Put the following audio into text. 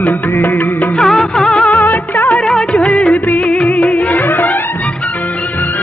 জ্বলবে। তারা জ্বলবে।